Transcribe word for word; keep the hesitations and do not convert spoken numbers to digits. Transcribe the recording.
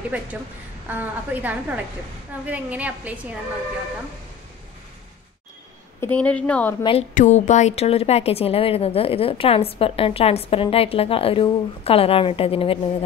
പറ്റും. അപ്പോൾ ഇതാണ് പ്രൊഡക്റ്റ്. നമുക്കിത് എങ്ങനെ അപ്ലൈ ചെയ്യണം നോക്കി നോക്കാം. ഇതിങ്ങനെ ഒരു നോർമൽ ട്യൂബായിട്ടുള്ളൊരു പാക്കേജിങ്ങിലാണ് വരുന്നത്. ഇത് ട്രാൻസ്പ ട്രാൻസ്പെറന്റ് ആയിട്ടുള്ള ഒരു കളറാണ് കേട്ടോ ഇതിന് വരുന്നത്.